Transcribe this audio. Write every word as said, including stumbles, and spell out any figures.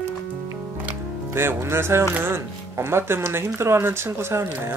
네, 오늘 사연은 엄마 때문에 힘들어하는 친구 사연이네요.